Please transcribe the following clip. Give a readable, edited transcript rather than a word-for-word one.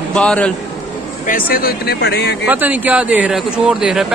बहरहाल पैसे तो इतने पड़े हैं कि पता नहीं क्या देख रहा है, कुछ और देख रहा है।